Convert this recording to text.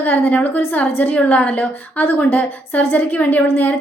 കാരണം തന്നെ അവൾക്കൊരു സർജറി ഉള്ളതാണല്ലോ. അതുകൊണ്ട് സർജറിക്ക് വേണ്ടി അവൾ നേരെ.